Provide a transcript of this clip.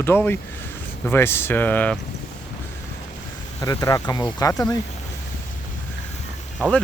Чудовий, весь ретраками укатаний. Але